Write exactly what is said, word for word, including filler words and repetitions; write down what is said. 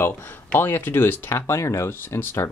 All you have to do is tap on your notes and start.